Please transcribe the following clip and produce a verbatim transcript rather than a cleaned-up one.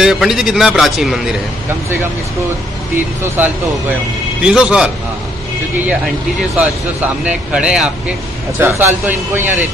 पंडित जी, कितना प्राचीन मंदिर है? कम से कम इसको तीन सौ साल तो हो गए होंगे। तीन सौ साल? हाँ, क्योंकि ये आंटी जी जो सामने खड़े हैं आपके, अच्छा। सौ साल तो इनको यहाँ रहते।